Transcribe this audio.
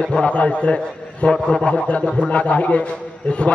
थोड़ा सा इस शॉट को बहुत जल्द भूलना चाहेंगे। इस।